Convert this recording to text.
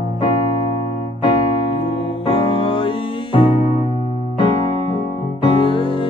You.